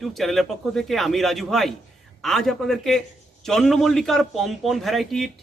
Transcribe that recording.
YouTube চ্যানেলের পক্ষ থেকে আমি রাজু ভাই আজ আপনাদেরকে চন্দ্রমল্লিকার পম্পন ভ্যারাইটি।